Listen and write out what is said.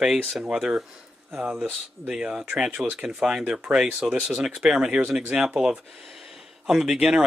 Space and whether the tarantulas can find their prey. So this is an experiment. Here's an example of, I'm a beginner.